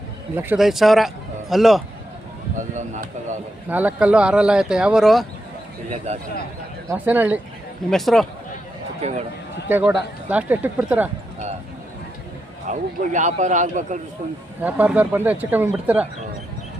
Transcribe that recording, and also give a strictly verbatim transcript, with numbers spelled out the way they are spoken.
ಒಂದು ಲಕ್ಷದ ಐದು ಸಾವಿರ. ಅಲ್ಲೋ? ಅಲ್ಲೊಂದು ನಾಲ್ಕಲ್ಲ ಆರು. ನಾಲ್ಕಲ್ಲು ಆರಲ್ಲ ಆಯ್ತು. ಯಾವೂರು? ಇಲ್ಲೇ ದಾಸನ. ದಾಸನಹಳ್ಳಿ. ನಿಮ್ಮ ಹೆಸರು? ಚಿಕ್ಕೇಗೌಡ. ಚಿಕ್ಕೇಗೌಡ. ಲಾಸ್ಟ್ ಎಷ್ಟಕ್ಕೆ ಬಿಡ್ತೀರಾ? ಹಾಂ, ಅವು ವ್ಯಾಪಾರ ಆಗ್ಬೇಕಲ್ರಿ ಸ್ವಾಮಿ. ವ್ಯಾಪಾರದವ್ರು ಬಂದರೆ ಹೆಚ್ಚು ಕಮ್ಮಿ ಬಿಡ್ತೀರಾ? ಹಾಂ.